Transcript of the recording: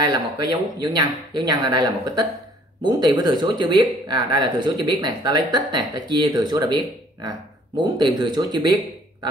Đây là một cái dấu nhân, dấu nhân ở đây là một cái tích. Muốn tìm cái thừa số chưa biết, đây là thừa số chưa biết này, ta lấy tích này, ta chia thừa số đã biết. Muốn tìm thừa số chưa biết, ta